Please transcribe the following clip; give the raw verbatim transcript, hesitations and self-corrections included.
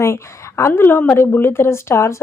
అందులో మరి బుల్లితెర స్టార్స్.